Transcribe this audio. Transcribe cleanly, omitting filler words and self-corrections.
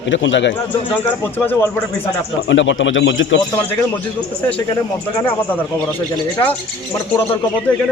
এটা কোন জায়গায়? জঙ্কার পশ্চিম আছে ওয়ালবোর্ডের পিছনে আপনার। ওটা বর্তমান যে মসজিদ করছে, বর্তমান যেখানে মসজিদ করতেছে সেখানে মধ্যখানে আমার দাদার কবর আছে এখানে। এটা মানে পুরাতন কবর তো এখানে।